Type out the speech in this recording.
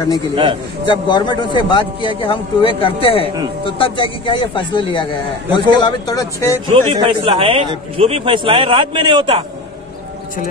करने के लिए जब गवर्नमेंट उनसे बात किया कि हम टू वे करते हैं, तो तब जाके क्या ये फैसला लिया गया है। उसके अलावा थोड़ा छह जो भी फैसला है, रात में नहीं होता।